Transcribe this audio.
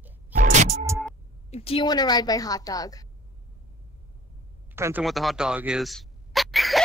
Do you want to ride my hot dog? Depends on what the hot dog is.